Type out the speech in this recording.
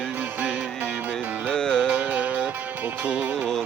Bizim eller otur.